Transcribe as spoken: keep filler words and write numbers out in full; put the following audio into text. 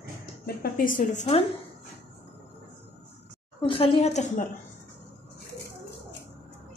بال papier cellophane ونخليها تخمر.